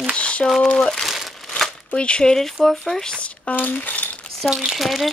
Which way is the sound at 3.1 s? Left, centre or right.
Left.